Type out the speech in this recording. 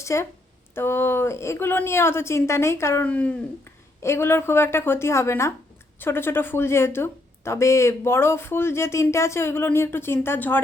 তো এগুলো নিয়ে অত চিন্তা নেই, কারণ এগুলোর খুব একটা ক্ষতি হবে না, ছোট ছোট ফুল যেহেতু। তবে বড় ফুল যে তিনটে আছে ওইগুলো নিয়ে একটু চিন্তা, ঝড়।